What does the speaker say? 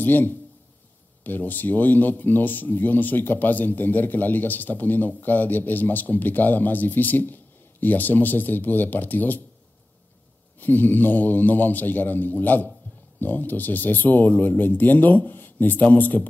Bien, pero si hoy yo no soy capaz de entender que la liga se está poniendo cada día es más complicada, más difícil, y hacemos este tipo de partidos, no vamos a llegar a ningún lado, ¿no? Entonces eso lo entiendo, necesitamos que